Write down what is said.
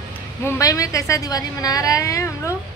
मुंबई में कैसा दिवाली मना रहे हैं हम लोग।